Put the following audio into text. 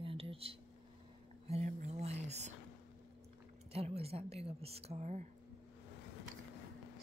Bandage. I didn't realize that it was that big of a scar.